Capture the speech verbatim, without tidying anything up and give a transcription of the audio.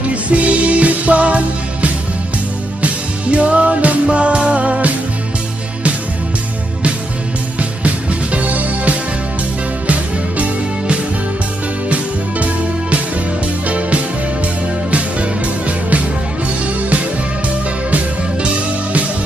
Isipan nyo naman.